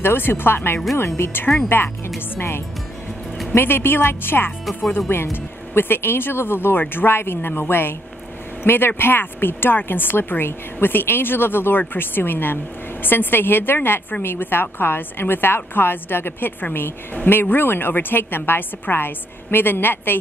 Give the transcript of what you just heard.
Those who plot my ruin be turned back in dismay. May they be like chaff before the wind, with the angel of the Lord driving them away. May their path be dark and slippery, with the angel of the Lord pursuing them. Since they hid their net for me without cause, and without cause dug a pit for me, may ruin overtake them by surprise. May the net they